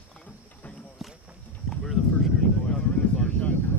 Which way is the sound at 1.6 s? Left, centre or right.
Centre.